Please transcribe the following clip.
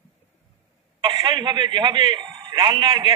অস্বাভাবিকভাবে যেভাবে রান্নার গ্যাস।